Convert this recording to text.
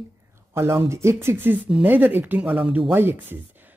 along the x-axis, neither acting along the y-axis.